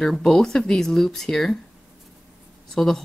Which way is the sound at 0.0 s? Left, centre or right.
Centre.